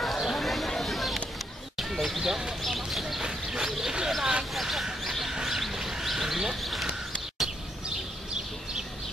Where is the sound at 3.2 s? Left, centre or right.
Centre.